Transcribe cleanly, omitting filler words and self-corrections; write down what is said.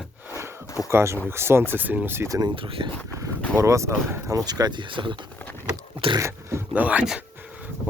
Покажемо їх. Сонце сильно світить, нині трохи мороз, але а ну чекайте, я сяду. Давайте.